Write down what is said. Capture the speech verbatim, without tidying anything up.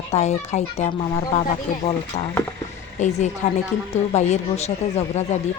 তাই খাইতাম, আমার বাবাকে বলতাম। এই যে এখানে কিন্তু বাইয়ের বউর সাথে ঝগড়াঝাড়ি।